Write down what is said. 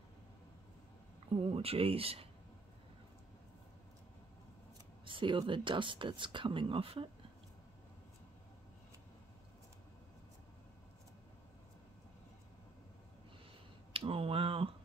Oh, geez. See all the dust that's coming off it? Oh, wow.